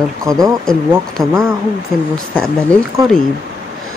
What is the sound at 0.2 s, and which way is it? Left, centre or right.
Speech, centre.